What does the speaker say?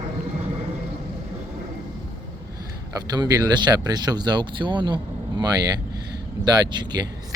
Автомобіль лише прийшов з аукціону, має датчики.